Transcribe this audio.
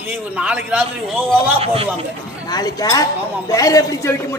Leave. நாளைக்கு ராத்திரி ஓவாவா போடுவாங்க. நாளைக்கா? வேற எப்படி ஜெயிக்க முடியும்?